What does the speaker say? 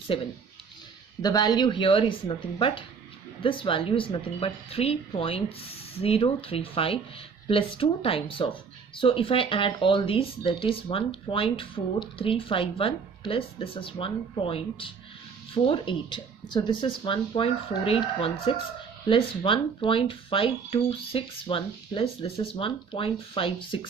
The value here is nothing but, this value is nothing but 3.035 plus 2 times of. So if I add all these, that is 1.4351 plus this is 1.48. So this is 1.4816 plus 1.5261 plus this is 1.56.